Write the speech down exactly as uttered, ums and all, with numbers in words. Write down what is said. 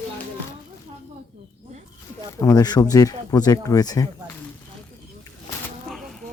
আমাদের সবজির প্রজেক্ট রয়েছে।